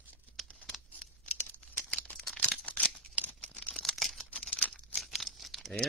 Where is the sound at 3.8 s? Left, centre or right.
Centre.